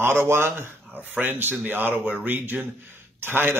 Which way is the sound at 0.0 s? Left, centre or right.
Right.